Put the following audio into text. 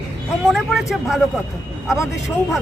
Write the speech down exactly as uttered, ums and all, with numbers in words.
ও মনে পড়েছে, ভালো কথা, আমাদের সৌভাগ্য।